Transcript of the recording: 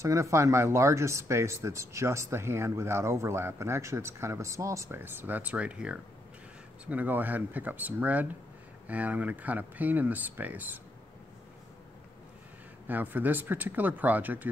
So I'm going to find my largest space that's just the hand without overlap, and actually it's kind of a small space, so that's right here. So I'm going to go ahead and pick up some red, and I'm going to kind of paint in the space. Now for this particular project,